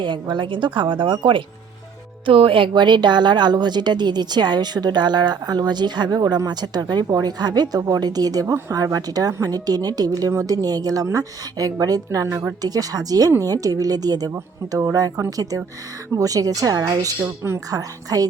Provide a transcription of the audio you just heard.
একবেলা কিন্তু খাওয়া দাওয়া করে। তো একবারে ডাল আর আলু ভাজিটা দিয়ে দিচ্ছি। আয়ুষ শুধু ডাল আর আলু ভাজি খাবে, ওরা মাছের তরকারি পরে খাবে, তো পরে দিয়ে দেবো। আর বাটিটা মানে টেনে টেবিলের মধ্যে নিয়ে গেলাম না, একবারে রান্নাঘর থেকে সাজিয়ে নিয়ে টেবিলে দিয়ে দেবো। তো ওরা এখন খেতে বসে গেছে, আর আয়ুষকে খাইয়ে।